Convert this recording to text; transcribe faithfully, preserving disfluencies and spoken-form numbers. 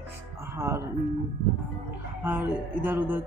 हर हर इधर उधर।